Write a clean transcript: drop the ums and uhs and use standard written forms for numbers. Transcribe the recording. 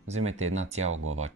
Вземете една цяла глава.